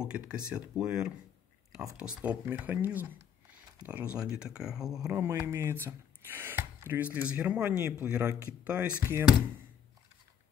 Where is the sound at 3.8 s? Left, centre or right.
Centre.